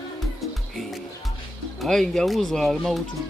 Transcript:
Hayi, ngiyakuzwa-ke uma uthi.